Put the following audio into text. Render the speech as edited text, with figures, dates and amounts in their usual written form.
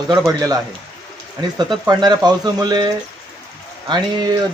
पावसाळा पडलेला आहे आणि सतत पडणाऱ्या पावसामुळे आणि.